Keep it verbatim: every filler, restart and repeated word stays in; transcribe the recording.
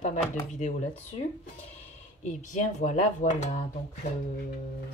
Pas mal de vidéos là-dessus. Et bien voilà, voilà. Donc euh,